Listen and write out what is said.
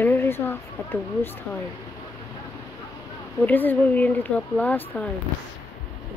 Generator's off at the worst time. Well, this is where we ended up last time.